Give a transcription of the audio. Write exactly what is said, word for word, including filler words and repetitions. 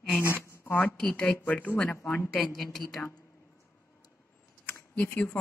And cot theta equal to one upon tangent theta. ये few.